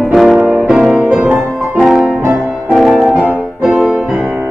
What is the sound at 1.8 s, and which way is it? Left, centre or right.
Music, centre.